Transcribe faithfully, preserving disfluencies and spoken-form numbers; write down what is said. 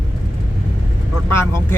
รถบ้านของแท้